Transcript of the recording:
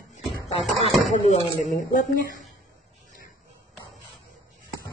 Và các bạn có đường để mình ướp nhé.